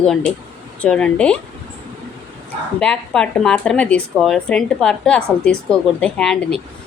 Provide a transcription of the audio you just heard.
ఇదిగోండి చూడండి, back part మాత్రమే తీసుకోవాలి, ఫ్రంట్ పార్ట్ అసలు తీసుకోకూడదు హ్యాండ్ని.